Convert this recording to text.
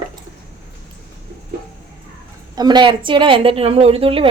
നമ്മുടെ ഇറച്ചിയുടെ വെന്തിട്ട് നമ്മൾ ഒരു തുള്ളി.